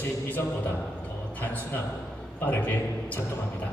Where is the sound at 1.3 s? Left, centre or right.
Left.